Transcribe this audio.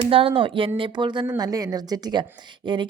എന്താണെന്നോ, എന്നെപ്പോലെ തന്നെ നല്ല എനർജറ്റിക്കാണ്. എനിക്ക്.